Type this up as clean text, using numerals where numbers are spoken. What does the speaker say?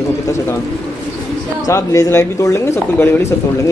देखो कितना शैतान। साहब लेजर लाइट भी तोड़ लेंगे, सब कुछ गाड़ी वाड़ी सब तोड़ लेंगे।